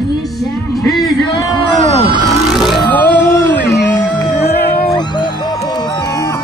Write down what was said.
Here you go! Holy cow!